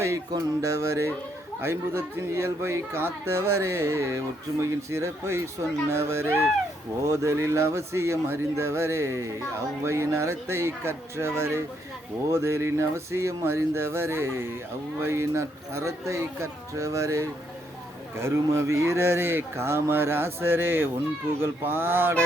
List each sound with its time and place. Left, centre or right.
0.3 s speech: right